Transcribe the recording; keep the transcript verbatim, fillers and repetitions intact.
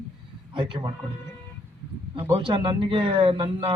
ಆಯ್ಕೆ ಮಾಡ್ಕೊಂಡಿದ್ದೀನಿ. ಬಹುಶಃ ನನಗೆ ನನ್ನ.